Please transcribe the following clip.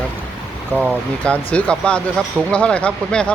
ก็มีการซื้อกลับบ้านด้วยครับถุงละเท่าไหร่ครับคุณแม่ครับ?